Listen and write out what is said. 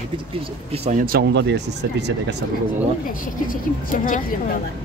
Bir saniyə canlıda deyilsinizsə bircə dəqiqə səbirli olar. Bir də şəkil çəkim, çəkirəm buralar.